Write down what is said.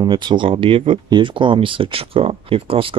ունեցող Ալիևը 2 ամիս է չկա եւ կասկած։